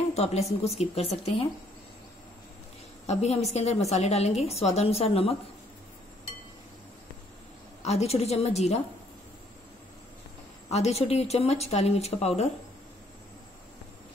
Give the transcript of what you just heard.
तो आप लहसुन को स्किप कर सकते हैं। अभी हम इसके अंदर मसाले डालेंगे। स्वादानुसार नमक, आधी छोटी चम्मच जीरा, आधी छोटी चम्मच काली मिर्च का पाउडर।